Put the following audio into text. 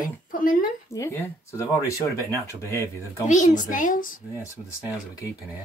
Put them in then? Yeah. Yeah. So they've already showed a bit of natural behaviour. They've gone for They've eaten snails. Yeah, some of the snails that we're keeping here.